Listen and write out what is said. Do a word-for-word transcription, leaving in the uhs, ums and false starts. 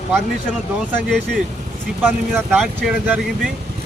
ఫర్నిచర్ను ధ్వంసం చేసి సిబ్బంది మీద దాడి చేయడం జరిగింది.